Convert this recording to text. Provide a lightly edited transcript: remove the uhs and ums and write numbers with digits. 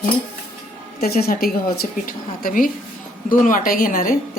हे त्याच्यासाठी गव्हाचं पीठ आता मी 2 वाट्या घेणार आहे.